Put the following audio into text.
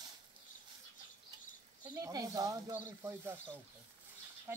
اما بعد بیامریم پای دست او.